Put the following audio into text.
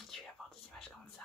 Habitué à voir des images comme ça.